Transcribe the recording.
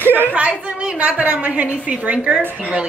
Surprisingly, not that I'm a Hennessy drinker. Really.